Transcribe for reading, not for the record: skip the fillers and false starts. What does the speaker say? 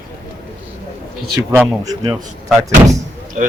Hiç yıpranmamış biliyor musun? Tertemiz. Evet.